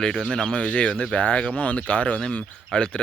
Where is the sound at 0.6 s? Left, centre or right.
Left.